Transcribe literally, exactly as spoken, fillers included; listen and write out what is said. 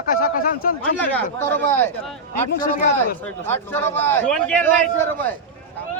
कसा कसा चल. सत्तर रुपये, आठशे रुपये, आठशे रुपये, आठशे रुपये.